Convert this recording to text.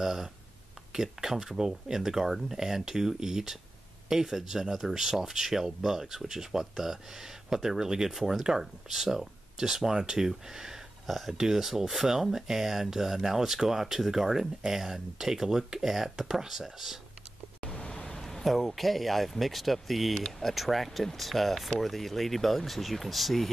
get comfortable in the garden and to eat aphids and other soft shell bugs, which is what they're really good for in the garden. So just wanted to do this little film, and now let's go out to the garden and take a look at the process. Okay, I've mixed up the attractant for the ladybugs, as you can see.